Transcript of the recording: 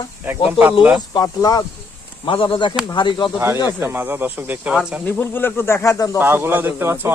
কত একদম পাতলা। লুজ পাতলা, মাজাটা দেখেন ভারী কত, ঠিক আছে? ভারী একটা মাজা দর্শক দেখতে আর পাচ্ছেন। নিপুলগুলো একটু দেখায় দেন দর্শক পাগুলো দেখতে পাচ্ছেন।